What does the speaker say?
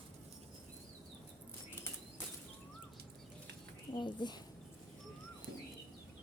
এই যে।